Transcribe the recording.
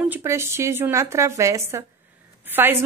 De prestígio na travessa, faz